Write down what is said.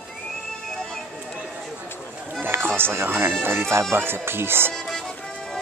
That costs like 135 bucks a piece.